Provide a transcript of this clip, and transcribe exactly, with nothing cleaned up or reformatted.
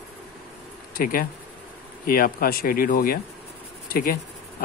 ठीक है, ये आपका शेडेड हो गया, ठीक है।